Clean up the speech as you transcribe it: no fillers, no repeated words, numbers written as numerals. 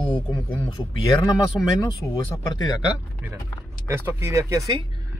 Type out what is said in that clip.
Como su pierna más o menos, esa parte de acá. Miren, esto aquí de aquí así.